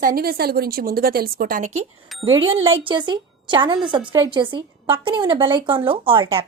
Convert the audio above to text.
సన్నివేశాల గురించి ముందుగా తెలుసుకోవటానికి వీడియోని లైక్ చేసి, ఛానల్ను సబ్స్క్రైబ్ చేసి, పక్కనే ఉన్న బెల్ ఐకాన్లో ఆల్ ట్యాప్.